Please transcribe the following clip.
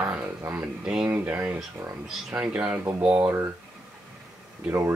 I'm a dang dinosaur. I'm just trying to get out of the water. Get over.